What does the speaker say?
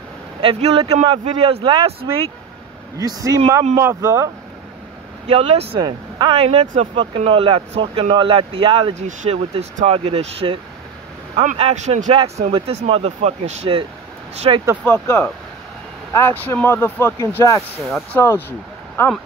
If you look at my videos last week, you see my mother. Yo, listen, I ain't into fucking all that talking, all that theology shit with this targeted shit. I'm Action Jackson with this motherfucking shit. Straight the fuck up. Action motherfucking Jackson. I told you. I'm